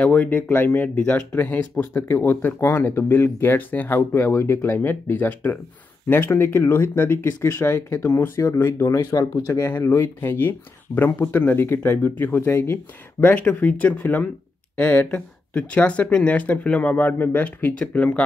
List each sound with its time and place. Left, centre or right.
0.0 s speech: centre; by 9.3 s left
9.7 s speech: left